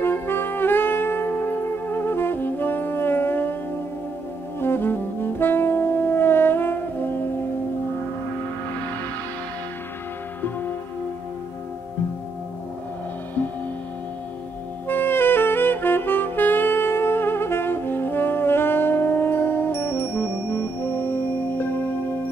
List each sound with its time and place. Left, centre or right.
0.0 s brass instrument: left
4.6 s brass instrument: left
14.9 s saxophone: left